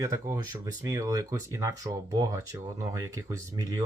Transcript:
Я такого, щоб висміювали якогось інакшого бога чи одного якихось з мільйонів.